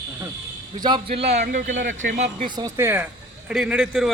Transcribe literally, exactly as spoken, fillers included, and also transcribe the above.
ಬಿಜಾಪುರ ಜಿಲ್ಲಾ ಅಂಗವಿಕಲರ ಕ್ಷೇಮಾಭಿವೃದ್ಧಿ ಸಂಸ್ಥೆಯ ಅಡಿ ನಡೆಯುತ್ತಿರುವ.